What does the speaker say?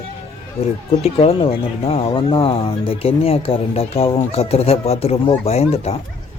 ஒரு குட்டி குழந்தை வந்துருந்தான். அவன் தான் அந்த கென்யா அக்கா ரெண்டு அக்காவும் கத்துறதை பார்த்து ரொம்ப பயந்துட்டான்.